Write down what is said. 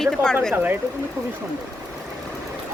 নিতে পারবেন। কালার, এটা কিন্তু খুবই সুন্দর।